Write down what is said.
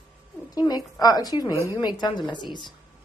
He makes, excuse me, you make tons of messies.